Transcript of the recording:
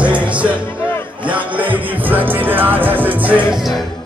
Young lady, flag me down, hesitation.